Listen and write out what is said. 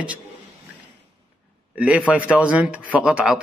ال A5000 فقط.